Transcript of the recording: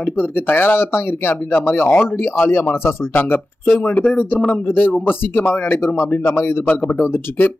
நடிப்பதற்கு தயாராகத்தான் இருக்கேன் அப்படின்ற மாதிரி ஆல்ரெடி ஆலியா மானசா சொல்லிட்டாங்க. ஸோ இவங்க ரெண்டு பேருடைய திருமணம்ன்றது ரொம்ப சீக்கிரமாகவே நடைபெறும் அப்படின்ற மாதிரி எதிர்பார்க்கப்பட்டு வந்துட்டு இருக்கு.